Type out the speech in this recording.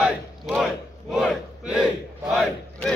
Boi, boi, play, vai.